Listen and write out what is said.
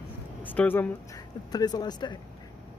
Store's on. Today's the last day.